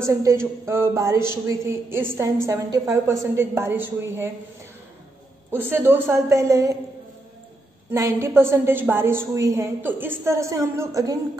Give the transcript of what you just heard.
बारिश हुई थी, इस टाइम 75% बारिश हुई है, उससे 2 साल पहले 90% बारिश हुई है। तो इस तरह से हम लोग अगेन।